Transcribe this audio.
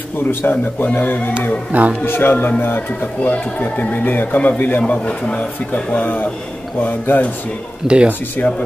Shukuru sana kuwa na wewe leo. Naam. Inshallah, na tutakuwa tukiwatembelea kama vile ambavyo tunafika kwa girls. Ndio. Sisi hapa.